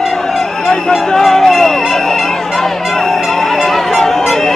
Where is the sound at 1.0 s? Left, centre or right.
Centre.